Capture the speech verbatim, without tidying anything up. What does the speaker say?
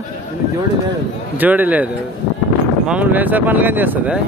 జోడి లేదు. జోడి లేదు. మామూలు వ్యవసాయ పనులు కానీ చేస్తుందా?